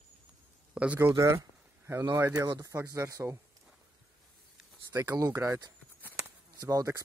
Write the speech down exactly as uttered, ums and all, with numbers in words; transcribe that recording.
Let's go there. I have no idea what the fuck's there, so let's take a look, right? It's about